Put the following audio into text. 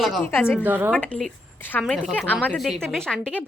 ঠিক আছে, বাট সামনে থেকে আমাদের দেখতে বেশ আন্টিকে।